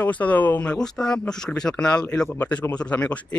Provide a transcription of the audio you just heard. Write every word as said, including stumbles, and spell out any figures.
Ha gustado, un me gusta, os suscribís al canal y lo compartís con vuestros amigos.